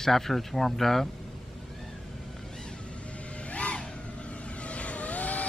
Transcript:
After it's warmed up.